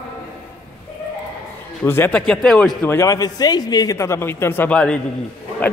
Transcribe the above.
O Zé tá aqui até hoje, turma. Já vai fazer 6 meses que tá pintando essa parede aqui. Vai.